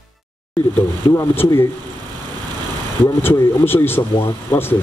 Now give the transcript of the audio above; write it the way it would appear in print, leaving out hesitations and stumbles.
Read it though. Deuteronomy 28. Deuteronomy 28. I'm going to show you something, Juan. Watch this.